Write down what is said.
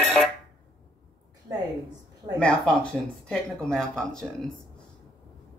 Close. Play. Malfunctions. Technical malfunctions.